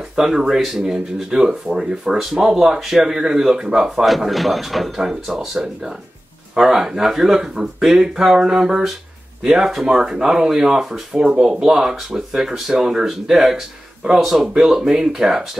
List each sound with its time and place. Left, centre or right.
0.1 s speech: centre
4.0 s speech: centre